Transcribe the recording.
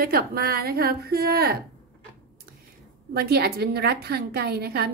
กลับมานะคะเพื่อ บางทีอาจจะเป็นรักทางไกลนะคะ